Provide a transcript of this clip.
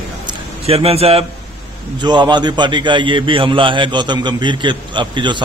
Chairman साहब, जो आम आदमी पार्टी का ये भी हमला है गौतम गंभीर के आपकी जो।